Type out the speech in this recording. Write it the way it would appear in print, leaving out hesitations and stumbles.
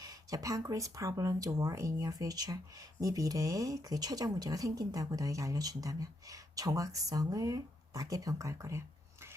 자, pancreas problems were in your future. 네 미래에 그 췌장 문제가 생긴다고 너에게 알려준다면 정확성을 낮게 평가할 거래요.